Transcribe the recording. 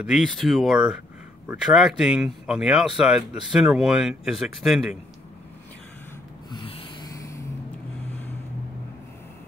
These two are retracting on the outside, the center one is extending.